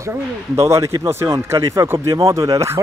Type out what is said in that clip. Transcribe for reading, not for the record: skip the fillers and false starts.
ندورها l'équipe nationale qualifiée Coupe du monde ولا لا؟